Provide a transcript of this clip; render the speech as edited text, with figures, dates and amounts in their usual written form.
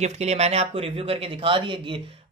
Gift के लिए। मैंने आपको रिव्यू करके दिखा दिए।